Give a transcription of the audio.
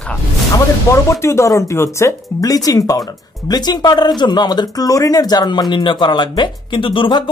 আমাদের পরবর্তী উদাহরণটি হচ্ছে bleaching powder. Bleaching পাউডারের জন্য আমাদের ক্লোরিনের জারণ মান নির্ণয় করা লাগবে, কিন্তু দুর্ভাগ্য।